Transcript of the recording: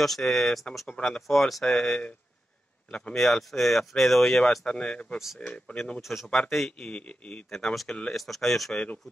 Estamos comprando foals, la familia Alfredo y Eva están pues, poniendo mucho de su parte y intentamos que estos caballos en un futuro.